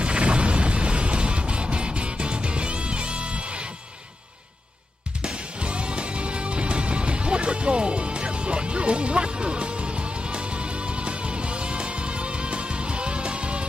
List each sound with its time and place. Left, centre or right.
0.0 s music: right
5.2 s music: right